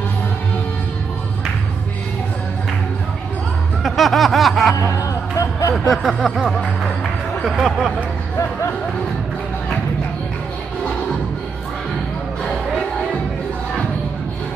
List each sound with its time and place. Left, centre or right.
3.8 s snicker: centre
4.9 s music: left
5.9 s a sound: centre